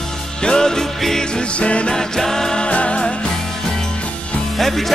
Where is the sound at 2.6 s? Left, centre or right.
Left.